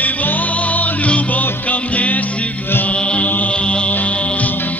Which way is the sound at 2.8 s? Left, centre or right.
Left.